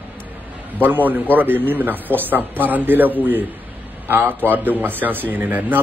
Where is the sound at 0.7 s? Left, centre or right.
Right.